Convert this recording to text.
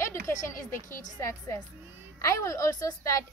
Education is the key to success. I will also start.